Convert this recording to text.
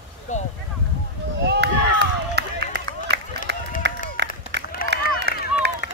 Go.